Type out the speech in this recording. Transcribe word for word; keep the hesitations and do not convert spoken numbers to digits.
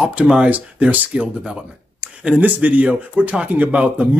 Optimize their skill development. And in this video, we're talking about the